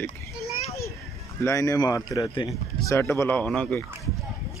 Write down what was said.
लाइनें मारते रहते हैं, सेट भला होना कोई।